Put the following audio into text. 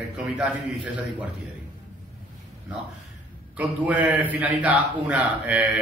Comitati di difesa dei quartieri, no? Con due finalità: una